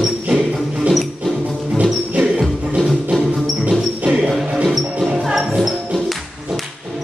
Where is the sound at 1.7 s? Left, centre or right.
Right.